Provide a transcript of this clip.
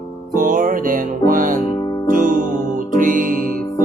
4, then 1, 2, 3,